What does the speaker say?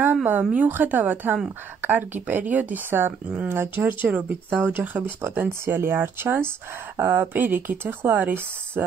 მიუხედავად ამ კარგი პერიოდისა, ჯერჯერობით დაოჯახების პოტენციალი არ ჩანს. პირიქით, ეხლა არის.